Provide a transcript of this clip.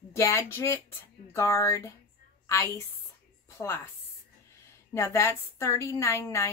GadgetGuard Ice Plus. Now that's $39.99.